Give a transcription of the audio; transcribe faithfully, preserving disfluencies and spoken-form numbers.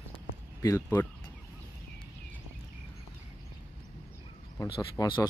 Billboard sponsor-sponsor.